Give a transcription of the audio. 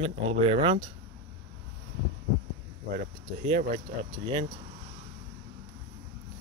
All the way around, right up to here, right up to the end.